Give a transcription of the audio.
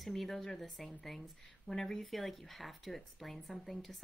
To me, those are the same things. Whenever you feel like you have to explain something to